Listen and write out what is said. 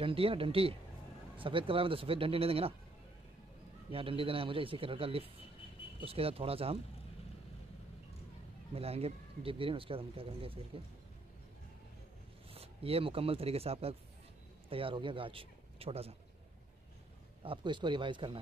डंटी है ना, डंटी सफ़ेद कपड़ा में तो सफ़ेद डंटी नहीं देंगे ना, यहाँ डंडी देना है मुझे इसी कलर का लिफ। उसके साथ थोड़ा सा हम मिलाएंगे डीप ग्रीन। उसके बाद हम क्या करेंगे ऐसे करके ये मुकम्मल तरीके से आपका तैयार हो गया गाछ छोटा सा। आपको इसको रिवाइज़ करना है।